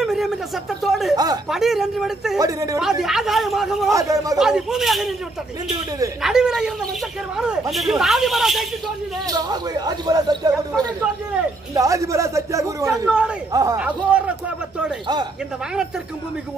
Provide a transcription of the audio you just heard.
என்ற சத்தத்தோடு படீர் என்று வெடித்து பாதி ஆகாயமாகவும் பாதி பூமியாக நின்று விட்டது. நடுவில் இருந்த மஞ்சக்கருவானது இந்த ஆதிபராசக்தி தோன்றினது. இந்த ஆதிபராசக்தியாக உருவானது. அகோர கோபத்தோடு இந்த வானத்திற்கும் பூமிக்கும்.